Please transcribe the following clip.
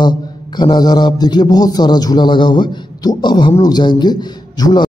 का नज़ारा आप देख लिए, बहुत सारा झूला लगा हुआ है। तो अब हम लोग जाएंगे झूला।